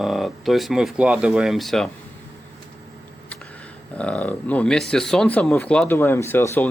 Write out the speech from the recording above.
То есть мы вкладываемся, ну, вместе с Солнцем мы вкладываемся.